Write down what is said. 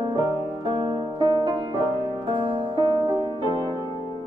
(no speech)